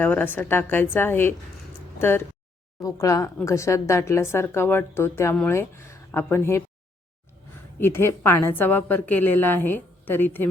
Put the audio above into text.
असं टाकायचं आहे. तर ढोकळा घशात दाटल्यासारखा वाटतो, त्यामुळे आपण हे इथे पाण्याचा वापर केलेला आहे. तर इथे.